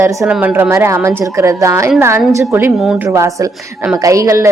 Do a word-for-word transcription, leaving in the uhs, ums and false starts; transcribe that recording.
தரிசனம் பண்ற மாதிரி அமைஞ்சிருக்கிறது தான் இந்த அஞ்சு குழி மூன்று வாசல். நம்ம கைகளில்.